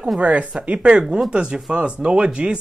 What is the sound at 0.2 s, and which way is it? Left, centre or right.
Speech, right.